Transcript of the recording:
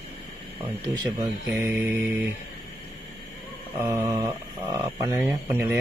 Untuk sebagai apa namanya, penilaian.